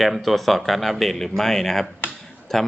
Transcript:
แกรมตรวจสอบการอัปเดตหรือไม่นะครับ ถ้า